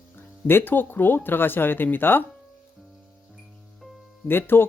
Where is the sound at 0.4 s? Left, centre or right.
Left.